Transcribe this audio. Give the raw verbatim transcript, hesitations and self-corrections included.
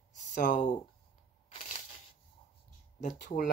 So the two